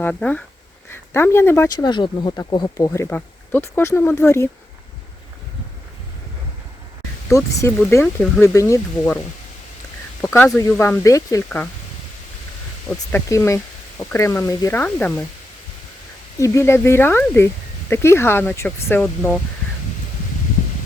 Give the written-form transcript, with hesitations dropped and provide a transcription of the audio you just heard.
Ладно. Там я не бачила жодного такого погріба. Тут в кожному дворі. Тут всі будинки в глибині двору. Показую вам декілька от з такими окремими вірандами. І біля віранди такий ганочок все одно.